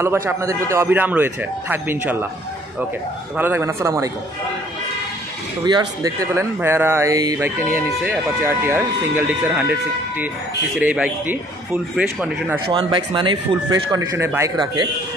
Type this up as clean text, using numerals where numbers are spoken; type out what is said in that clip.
ভালোবাসা আপনাদের প্রতি অবিরাম রয়েছে, থাকবে ইনশাল্লাহ। ওকে, ভালো থাকবেন, আসসালামু আলাইকুম। তো ভিউয়ার্স দেখতে পেলেন ভাইয়ারা এই বাইকটি নিয়ে নিছে, অ্যাপাচি RTR single ডিস্কের 160 সিসির এই বাইকটি full fresh condition. আর সোয়ান বাইকস মানেই ফুল ফ্রেশ কন্ডিশনের বাইক রাখে।